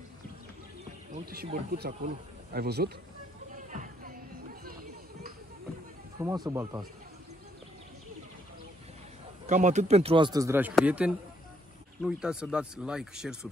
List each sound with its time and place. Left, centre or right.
1.1 s speech: right
3.5 s music: right
6.1 s a man's voice: centre
9.5 s a man's voice: right; by 13.5 s centre